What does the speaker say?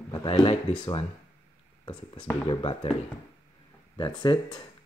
But I like this one because it has bigger battery. That's it.